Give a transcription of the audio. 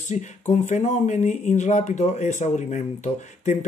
Con fenomeni in rapido esaurimento.